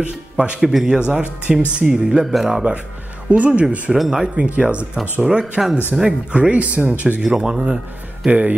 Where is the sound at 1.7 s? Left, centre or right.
Centre.